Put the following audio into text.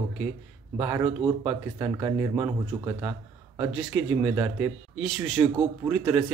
होके भारत और पाकिस्तान का निर्माण हो चुका था और जिसके जिम्मेदार थे। इस विषय को पूरी तरह से।